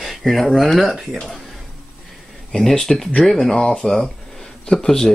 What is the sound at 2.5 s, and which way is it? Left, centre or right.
Speech, centre.